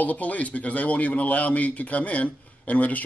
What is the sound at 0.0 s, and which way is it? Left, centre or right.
A man's voice, left.